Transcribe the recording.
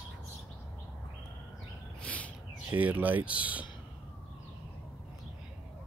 Headlights.